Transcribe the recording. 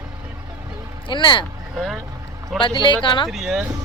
என்ன பதிலே காணோம்.